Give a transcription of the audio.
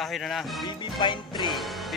Kahoy na na. BB Pine Tree.